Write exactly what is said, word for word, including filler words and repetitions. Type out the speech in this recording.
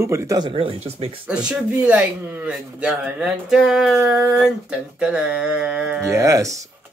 But it doesn't really. It just makes... It should be like... Dun, dun, dun, dun, dun, dun. Yes.